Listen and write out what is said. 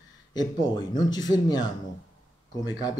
E poi non ci fermiamo, come capita.